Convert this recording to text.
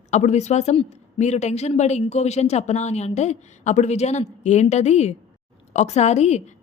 అప్పుడు విశ్వాసం, మీరు టెన్షన్ పడే ఇంకో విషయం చెప్పనా అని అంటే అప్పుడు విజయానంద్, ఏంటది? ఒకసారి.